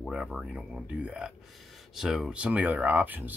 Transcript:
Whatever, and you don't want to do that. So some of the other options.